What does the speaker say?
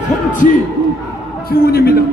성취 증언입니다.